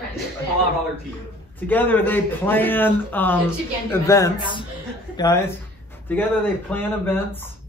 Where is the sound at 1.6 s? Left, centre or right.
Centre.